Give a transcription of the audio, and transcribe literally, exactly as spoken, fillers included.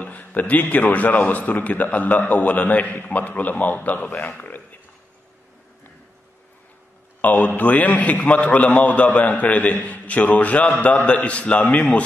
په دې کې روژه راوستلو کې د الله اولنی حکمت علماو دغه بیان کړی دی. او دویم حکمت علماو دا بیان کړی دی چې روژه دا د اسلامي.